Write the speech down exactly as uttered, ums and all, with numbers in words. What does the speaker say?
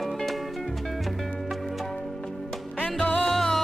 And all.